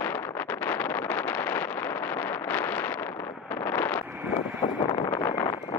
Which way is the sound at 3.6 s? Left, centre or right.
Left.